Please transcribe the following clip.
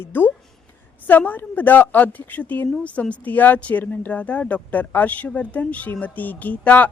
ಇದ್ದು, ಸಮಾರಂಭದ ಅಧ್ಯಕ್ಷತೆಯನ್ನು ಸಂಸ್ಥೆಯ ಚೇರ್ಮನ್ರಾದ ಡಾಕ್ಟರ್ ಹರ್ಷವರ್ಧನ್, ಶ್ರೀಮತಿ ಗೀತಾ.